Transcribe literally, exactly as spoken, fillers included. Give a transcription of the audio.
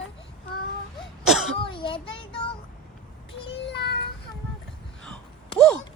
어, 어, 얘들도 필라 하는. 오!